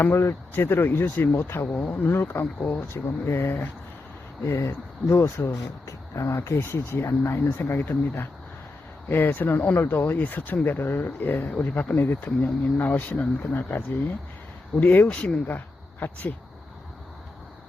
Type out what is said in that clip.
잠을 제대로 이루지 못하고 눈을 감고 지금 누워서 아마 계시지 않나 이런 생각이 듭니다. 예, 저는 오늘도 이 서청대를 우리 박근혜 대통령님 나오시는 그날까지 우리 애국시민과 같이.